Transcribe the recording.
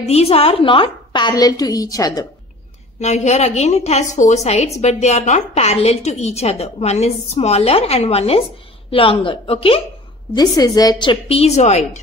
These are not parallel to each other. Now here again it has four sides, but they are not parallel to each other. One is smaller and one is longer. Okay. This is a trapezoid.